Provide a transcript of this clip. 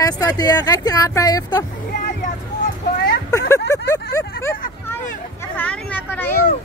Asta, det er rigtig rart bagefter. Ja, jeg tror på jer. Jeg er færdig med at gå derind.